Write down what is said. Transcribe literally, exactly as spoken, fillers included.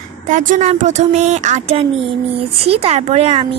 তার জন্য আমি প্রথমে আটা নিয়ে নিয়েছি, তারপরে আমি।